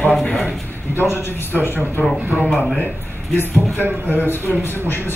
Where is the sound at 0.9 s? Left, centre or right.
Left.